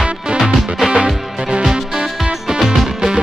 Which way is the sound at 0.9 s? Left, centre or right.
Right.